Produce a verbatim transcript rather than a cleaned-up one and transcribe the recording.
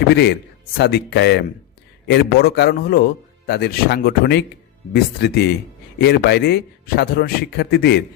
শিবিরের সাদিক কায়েম। এর বড় কারণ হলো তাদের সাংগঠনিক বিস্তৃতি। এর বাইরে সাধারণ শিক্ষার্থীদের।